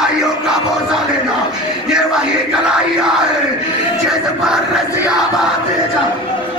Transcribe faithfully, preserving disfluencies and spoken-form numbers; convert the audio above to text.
भाइयों का बोसा लेना, ये वही कलाइया है जिस पर रजिया बातें जा।